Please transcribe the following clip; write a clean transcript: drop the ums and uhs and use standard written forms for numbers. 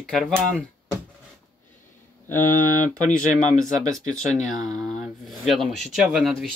Karwan. Poniżej mamy zabezpieczenia, wiadomo, sieciowe na